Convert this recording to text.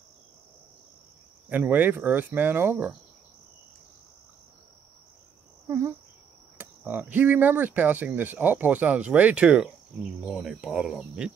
And wave Earthman over. He remembers passing this outpost on his way to Loni Paramita.